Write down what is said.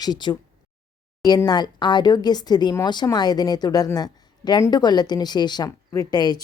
എന്നാൽ ആരോഗ്യസ്ഥിതി മോശമായതിനെ തുടർന്ന് 2 കൊല്ലത്തിനു ശേഷം വിട്ടയച്ചു.